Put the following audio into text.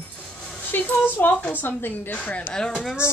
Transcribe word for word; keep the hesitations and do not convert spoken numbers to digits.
She calls Waffle something different. I don't remember.